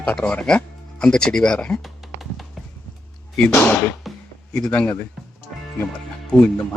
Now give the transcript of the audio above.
காட்டுற வரங்க. அந்த செடி வேற. இதுதாங்க அது, இதுதாங்க அது. இங்கே பாருங்க, பூ இந்த மாதிரி.